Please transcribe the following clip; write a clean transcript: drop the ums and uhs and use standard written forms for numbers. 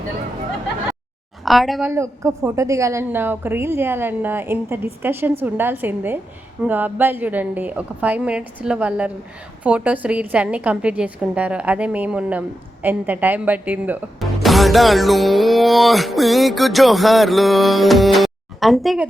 ఆడవాళ్ళు ఒక్క ఫోటో దిగాలన్నా, ఒక రీల్ చేయాలన్నా ఇంత డిస్కషన్స్ ఉండాల్సిందే. ఇంకా అబ్బాయిలు చూడండి, ఒక 5 మినిట్స్లో వాళ్ళ ఫొటోస్, రీల్స్ అన్నీ కంప్లీట్ చేసుకుంటారు. అదే మేమున్నాం, ఎంత టైం పట్టిందో. ఆడాళ్ళు మీకు జోహార్లు. అంతే కదా.